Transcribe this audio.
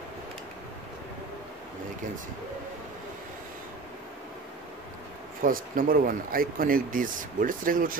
You can see. First, number one, I connect this voltage regulator.